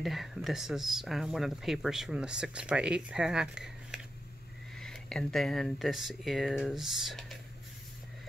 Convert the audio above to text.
This is one of the papers from the 6x8 pack. And then this is